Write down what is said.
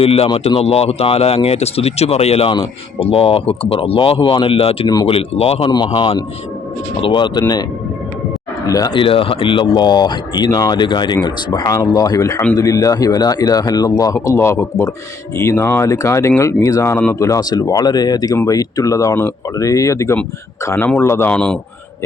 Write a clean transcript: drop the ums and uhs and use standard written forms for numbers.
മറ്റൊന്ന് അള്ളാഹു താല അങ്ങേയറ്റം സ്തുതിച്ചു പറയലാണ്. അള്ളാഹു അക്ബർ, അള്ളാഹുവാണ് എല്ലാറ്റിനും മുകളിൽ, അള്ളാഹുവാണ് മഹാൻ. അതുപോലെ തന്നെ ലാ ഇലാഹ ഇല്ലല്ലാഹ്, ഈ നാല് കാര്യങ്ങൾ, സുബ്ഹാനല്ലാഹി വൽഹംദുലില്ലാഹി വലാ ഇലാഹ ഇല്ലല്ലാഹു അല്ലാഹു അക്ബർ, ഈ നാല് കാര്യങ്ങൾ മീസാൻ എന്ന തുലാസിൽ വളരെയധികം വെയിറ്റുള്ളതാണ്, വളരെയധികം ഘനമുള്ളതാണ്.